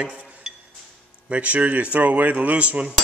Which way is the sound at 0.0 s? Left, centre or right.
Right.